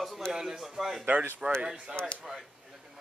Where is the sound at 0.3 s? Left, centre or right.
Centre.